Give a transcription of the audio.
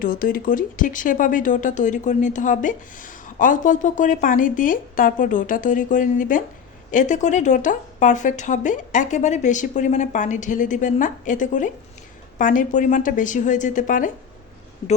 Do তৈরি করি, ঠিক সেভাবেই ডোটা তৈরি করে নিতে হবে। অল্প অল্প করে পানি দিয়ে তারপর ডোটা তৈরি করে নেবেন। এতে করে ডোটা পারফেক্ট হবে। একেবারে বেশি পরিমাণে পানি ঢেলে দিবেন না, এতে করে পানির পরিমাণটা বেশি হয়ে যেতে পারে।